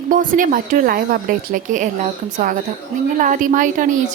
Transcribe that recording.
Big ബോസിന്റെ മറ്റൊരു live അപ്ഡേറ്റിലേക്ക് എല്ലാവർക്കും സ്വാഗതം. നിങ്ങൾ ആദ്യമായിട്ടാണ് ഈ